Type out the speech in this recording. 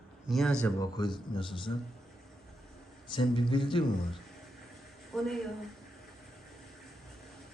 Niye acaba koydurtmuyorsun sen? Sen bir bildiğin mi var? O ne ya?